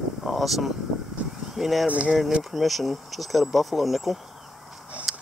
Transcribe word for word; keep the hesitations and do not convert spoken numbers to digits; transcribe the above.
Awesome. Me and Adam are here, new permission. Just got a buffalo nickel.